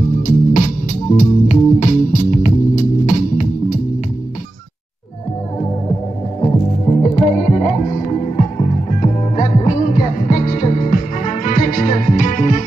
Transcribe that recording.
It's rated X. That means that extra, extra.